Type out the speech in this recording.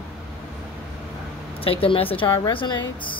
Take the message how it resonates.